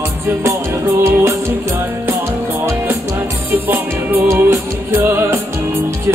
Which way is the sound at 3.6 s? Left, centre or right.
Right.